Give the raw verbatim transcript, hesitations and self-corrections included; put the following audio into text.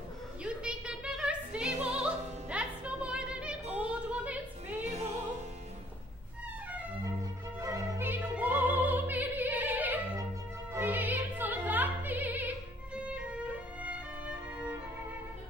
You think that men are stable, that's no more than an old woman's fable. In uomini, in soldati.